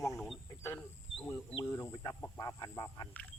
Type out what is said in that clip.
มองหนุนไอ้เติ้ลมือลงไปจับปักปลาพันปลาพัน